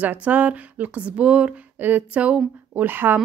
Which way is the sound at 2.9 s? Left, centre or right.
Right.